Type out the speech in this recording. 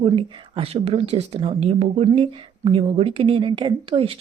అశుభ్రం చేస్తున్నావు. నీ మొగుడికి నేనంటే ఎంతో ఇష్టం.